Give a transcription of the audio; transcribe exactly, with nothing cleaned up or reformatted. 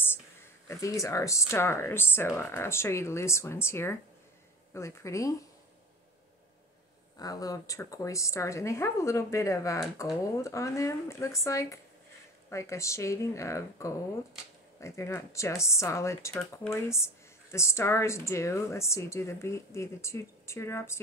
But these are stars, so I'll show you the loose ones here. Really pretty. Uh, little turquoise stars, and they have a little bit of uh, gold on them, it looks like. Like a shading of gold. Like they're not just solid turquoise. The stars do. Let's see, do the be do the two teardrops?